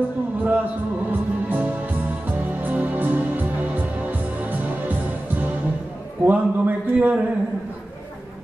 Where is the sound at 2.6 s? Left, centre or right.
Right.